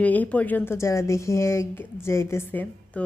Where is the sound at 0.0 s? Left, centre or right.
Centre.